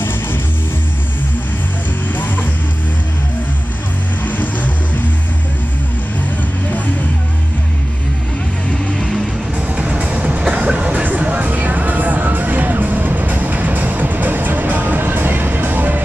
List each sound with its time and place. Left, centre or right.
4.2 s music: left
8.9 s music: centre
9.8 s music: right